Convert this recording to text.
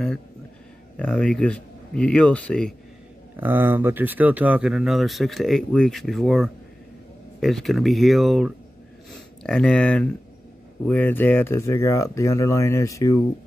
it. Because you'll see. But they're still talking another 6 to 8 weeks before it's going to be healed. And then where they have to figure out the underlying issue.